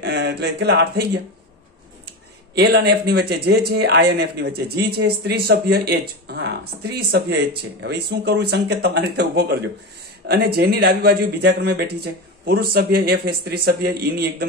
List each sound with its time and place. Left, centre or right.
0.0 s speech: right